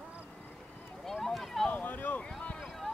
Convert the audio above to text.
Bravo, Mario.